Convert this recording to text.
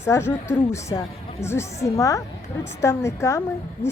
Сажотруса з усіма представниками.